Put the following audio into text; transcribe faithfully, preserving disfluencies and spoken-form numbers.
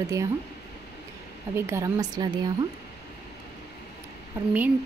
दिया हूँ, अभी गरम मसाला दिया हूँ। और मेन।